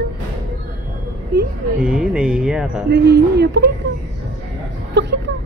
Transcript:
Eh, nahihiya ka. Nahihiya. Pakita. Pakita.